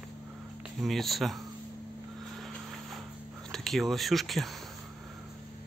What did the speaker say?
Имеются такие волосюшки.